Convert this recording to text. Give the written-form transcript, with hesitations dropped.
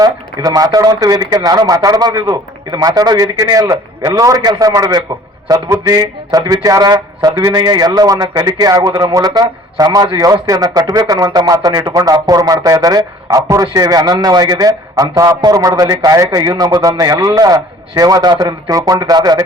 ಇದು ಮಾತಾಡುವಂತ ವೇದಿಕೆ, ನಾನು ಮಾತಾಡಬಾರ್ದು. ಇದು ಮಾತಾಡೋ ವೇದಿಕೆನೇ ಅಲ್ಲ. ಎಲ್ಲರೂ ಕೆಲಸ ಮಾಡಬೇಕು. ಸದ್ಬುದ್ಧಿ, ಸದ್ವಿಚಾರ, ಸದ್ವಿನಯ ಎಲ್ಲವನ್ನ ಕಲಿಕೆ ಆಗುವುದರ ಮೂಲಕ ಸಮಾಜ ವ್ಯವಸ್ಥೆಯನ್ನ ಕಟ್ಟಬೇಕನ್ನುವಂತ ಮಾತನ್ನು ಇಟ್ಟುಕೊಂಡು ಅಪ್ಪವರು ಮಾಡ್ತಾ ಇದ್ದಾರೆ. ಅಪ್ಪರ ಸೇವೆ ಅನನ್ಯವಾಗಿದೆ. ಅಂತಹ ಅಪ್ಪವ್ರ ಮಠದಲ್ಲಿ ಕಾಯಕ ಏನು ಎಂಬುದನ್ನ ಎಲ್ಲ ಸೇವಾದಾತರಿಂದ ತಿಳ್ಕೊಂಡಿದ್ದಾದ್ರೆ ಅದಕ್ಕೆ.